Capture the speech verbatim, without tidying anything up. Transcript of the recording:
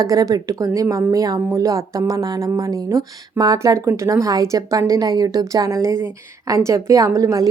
దగ్గర పెట్టుకుంది. మమ్మీ, అమ్ములు, అత్తమ్మ, నానమ్మ, నేను మాట్లాడుకుంటున్నాం. హాయ్ చెప్పండి నా యూట్యూబ్ ఛానల్ని అని చెప్పి అమ్ములు మళ్ళీ.